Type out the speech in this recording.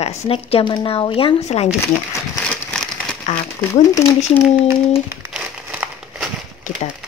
Snack zaman now yang selanjutnya. Aku gunting di sini. Kita